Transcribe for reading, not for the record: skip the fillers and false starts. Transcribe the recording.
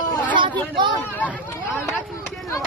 სად იყო?